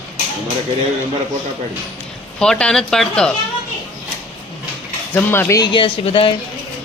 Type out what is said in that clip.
અમારા ઘરે આવીને અમારા ફોટા પાડી. ફોટા નથી પાડતો. જમવા બેસી ગયા છે બધા.